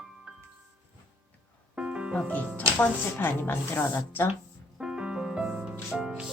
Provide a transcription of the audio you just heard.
여기 첫 번째 판이 만들어졌죠?